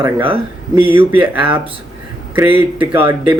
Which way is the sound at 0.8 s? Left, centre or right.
Centre.